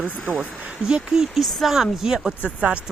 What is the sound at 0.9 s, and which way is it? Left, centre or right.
Speech, centre.